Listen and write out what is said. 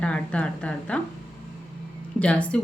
ಆಡ್ತಾ ಆಡ್ತಾ ಆಡ್ತಾ ಜಾಸ್ತಿ.